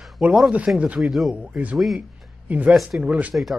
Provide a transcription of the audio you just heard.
Well, one of the things that we do is we invest in real estate.